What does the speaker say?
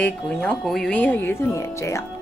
Kuv nyob kuv yus yeej yog yus ib tug niam tsev os.